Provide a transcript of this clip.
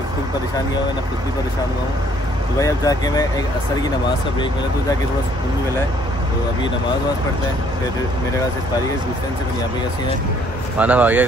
खुद परेशान किया हुआ है ना खुद भी परेशान हुआ हूँ। तो भाई अब जाके मैं एक असर की नमाज़ का ब्रेक मिला तो जाके थोड़ा सुकून भी मिला है। तो अभी नमाज़ वमाज़ पढ़ते हैं, फिर मेरे ख्याल से इफ्तारी का पूछते हैं इनसे, फिर यहाँ पे कैसी है खाना आ गया।